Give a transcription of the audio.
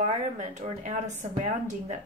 Environment or an outer surrounding that